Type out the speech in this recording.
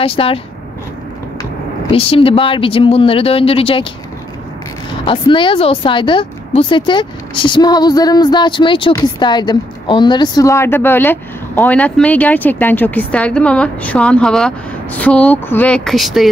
Arkadaşlar. Ve şimdi Barbie'cim bunları döndürecek. Aslında yaz olsaydı bu seti şişme havuzlarımızda açmayı çok isterdim. Onları sularda böyle oynatmayı gerçekten çok isterdim ama şu an hava soğuk ve kıştayız.